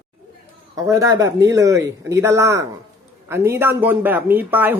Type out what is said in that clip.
เราก็จะได้แบบนี้เลย อันนี้ด้านล่าง อันนี้ด้านบนแบบมีปลาย